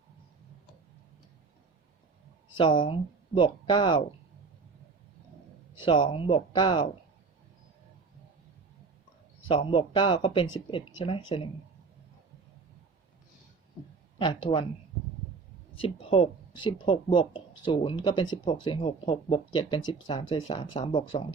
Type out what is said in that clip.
2บวก9 2บวก9 2บวก9ก็เป็น11ใช่ไหมใส่1ทวน16 16บวก0ก็เป็น16ใส่6 6บวก7เป็น13ใส่3 3บวก2